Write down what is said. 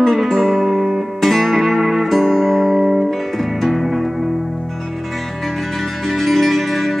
(no speech)